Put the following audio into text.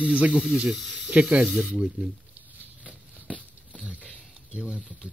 Не загонишь, какая будет, блин. Так, делаем попытку.